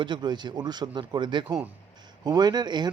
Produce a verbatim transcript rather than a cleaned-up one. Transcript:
যোগাযোগ রয়েছে, অনুসন্ধান করে দেখুন। হুমায়ুনের এহেন।